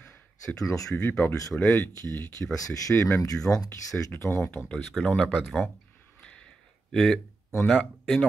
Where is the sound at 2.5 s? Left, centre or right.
Left.